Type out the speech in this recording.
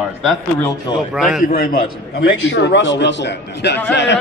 That's the real joy. Go, Brian. Thank you very much. Now make sure Russ gets that now. Yeah, exactly.